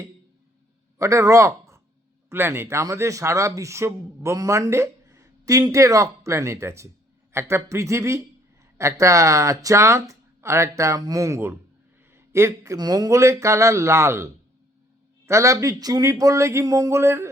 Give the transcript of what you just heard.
ওটা rock planet. আমাদের সারা বিশ্ব ব্রহ্মাণ্ডে তিনটে রক প্ল্যানেট আছে, একটা পৃথিবী, একটা চাঁদ আর একটা মঙ্গল। এর মঙ্গলের কালার লাল। তাহলে আপনি চুনি পড়লে কি মঙ্গলের?